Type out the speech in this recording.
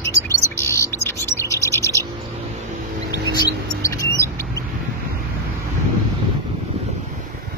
(no speech)